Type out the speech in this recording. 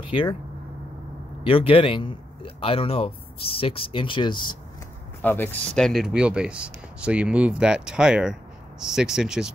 Here, you're getting, I don't know, 6 inches of extended wheelbase. So you move that tire 6 inches.